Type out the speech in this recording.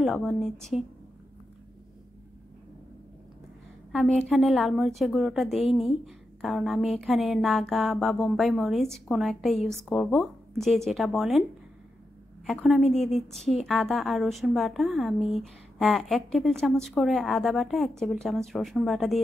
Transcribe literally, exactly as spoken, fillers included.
লবণ নিচ্ছি। আমি এখানে লাল মরিচের গুঁড়োটা দেইনি, কারণ আমি এখানে নাগা বা বোম্বাই মরিচ কোনো একটা ইউজ করব, যে যেটা বলেন। এখন আমি দিয়ে দিচ্ছি আদা আর রসুন বাটা। আমি এক টেবিল চামচ করে আদা বাটা, এক টেবিল চামচ রসুন বাটা দিয়ে।